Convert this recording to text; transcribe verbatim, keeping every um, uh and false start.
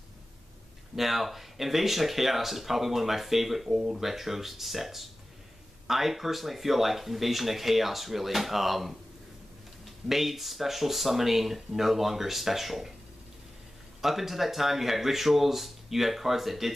Now, Invasion of Chaos is probably one of my favorite old retro sets. I personally feel like Invasion of Chaos really um, made special summoning no longer special. Up until that time, you had rituals, you had cards that did